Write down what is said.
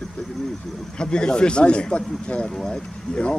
Take it easy. How big a fish in there? Nice fucking Cadillac and all.